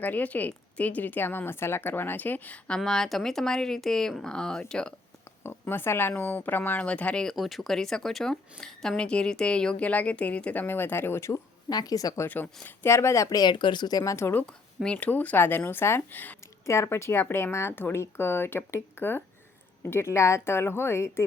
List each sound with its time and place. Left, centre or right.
0.0 s speech: left
2.6 s speech: centre
5.4 s speech: left
7.3 s speech: centre
9.0 s speech: centre; by 11.3 s left
11.7 s speech: left
12.6 s a woman's voice: left
13.9 s speech: left
14.9 s speech: left
16.6 s a woman's voice: left